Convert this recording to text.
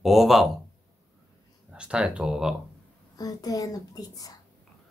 Ovao. A šta je to ovao? To je jedna ptica.